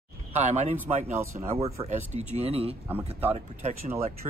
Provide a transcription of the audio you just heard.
Hi, my name's Mike Nelson. I work for SDG&E. I'm a cathodic protection electrician.